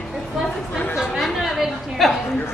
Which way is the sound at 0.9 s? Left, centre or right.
Centre.